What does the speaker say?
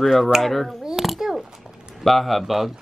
Real Rider. Baja Bug.